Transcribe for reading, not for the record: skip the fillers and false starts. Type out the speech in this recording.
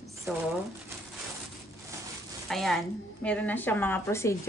So, ayan. Meron na siyang mga procedure.